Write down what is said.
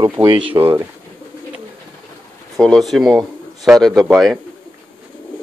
Puișori. Folosim o sare de baie.